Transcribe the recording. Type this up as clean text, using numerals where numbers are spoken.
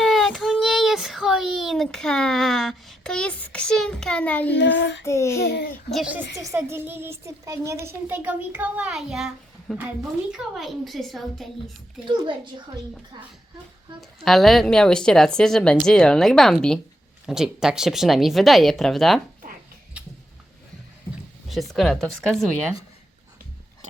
To nie jest choinka. To jest skrzynka na listy, gdzie wszyscy wsadzili listy pewnie do świętego Mikołaja. Albo Mikołaj im przysłał te listy. Tu będzie choinka. Hop, hop. Ale miałyście rację, że będzie jelonek Bambi. Znaczy, tak się przynajmniej wydaje, prawda? Tak. Wszystko na to wskazuje.